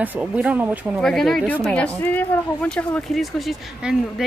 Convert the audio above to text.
We don't know which one we're gonna do. We're gonna do it, but yesterday they had a whole bunch of Hello Kitty squishies, and they.